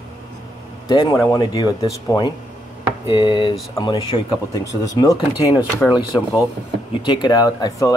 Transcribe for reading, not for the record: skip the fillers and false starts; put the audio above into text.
Then what I want to do at this point is I'm going to show you a couple things. So this milk container is fairly simple. You take it out. I fill